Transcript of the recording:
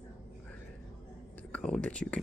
The code that you can